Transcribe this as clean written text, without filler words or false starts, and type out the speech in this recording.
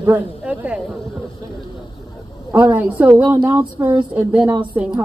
Bring it. Okay. All right, so we'll announce first and then I'll sing.